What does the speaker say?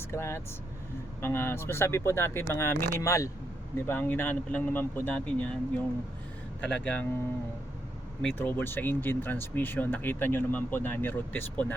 Scratch, mga sabi po natin mga minimal, 'di ba? Ang inaano lang naman po natin 'yan, yung talagang may trouble sa engine, transmission. Nakita nyo naman po na ni-road test po.